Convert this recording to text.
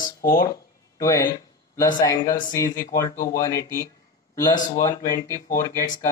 4 12 plus angle C is equal to 180 plus 124 gets.